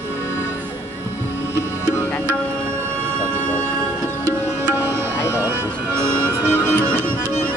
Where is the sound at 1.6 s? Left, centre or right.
Left.